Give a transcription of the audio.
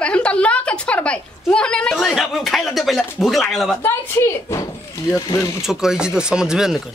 हम त ल के छोड़बै ओहने नहीं। ले खाइ ला दे पहिले, भूख लागल बा। दै छी। एक बेर कुछो कहै छी तो समझबे न करी।